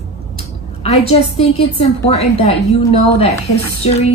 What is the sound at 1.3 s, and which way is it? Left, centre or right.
Speech, centre.